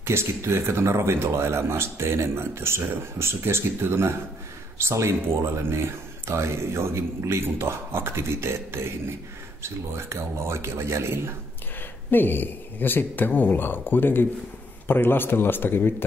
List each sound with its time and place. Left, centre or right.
0.0 s speech: right
12.1 s a man's voice: left